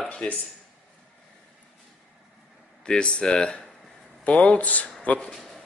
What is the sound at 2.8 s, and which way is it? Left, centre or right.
Speech, centre.